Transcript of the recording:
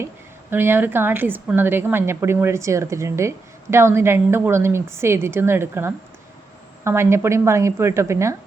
അതുകൊണ്ട് ഞാൻ ഒരു 1/4 ടീസ്പൂൺ അതിലേക്ക് മഞ്ഞൾപ്പൊടിയും കൂടി ചേർത്തിട്ടുണ്ട്. എന്നിട്ട് ഒന്ന് രണ്ടും കൂടെ ഒന്ന് മിക്സ് ചെയ്തിട്ടൊന്ന് എടുക്കണം. ആ മഞ്ഞപ്പൊടിയും പറങ്ങിപ്പോയിട്ടോ പിന്നെ.